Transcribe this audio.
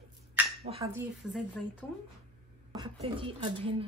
وهضيف زيت زيتون وهبتدي ادهنها.